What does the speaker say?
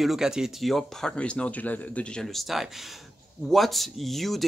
You look at it, your partner is not the jealous type. What you